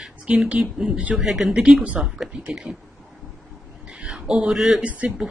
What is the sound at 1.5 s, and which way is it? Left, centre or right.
Speech, right.